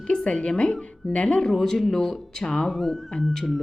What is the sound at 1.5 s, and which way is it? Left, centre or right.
Speech, centre.